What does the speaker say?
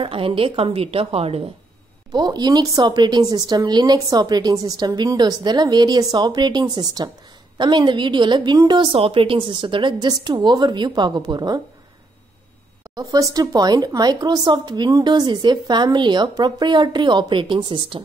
And a computer hardware. இப்போ Unix operating system, Linux operating system, Windows இதெல்லாம் various operating system. நம்ம இந்த வீடியோவில் Windows operating சிஸ்டத்தோட just over view பார்க்க போகிறோம். First point, Microsoft Windows is a family of proprietary operating system.